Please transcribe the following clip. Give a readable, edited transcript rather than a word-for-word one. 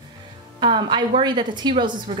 I worried that the tea roses were